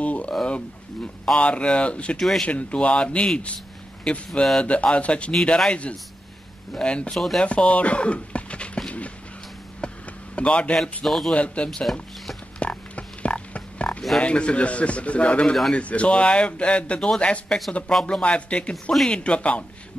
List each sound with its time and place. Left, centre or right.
0.0 s a sound: centre
0.3 s speech: centre
2.1 s speech: centre
2.4 s speech: centre
4.3 s speech: centre
4.6 s speech: centre
7.2 s speech: centre
7.4 s a sound: centre
10.3 s speech: centre
11.1 s speech: centre
11.3 s speech: centre
11.8 s speech: centre
12.5 s a sound: centre
14.2 s speech: centre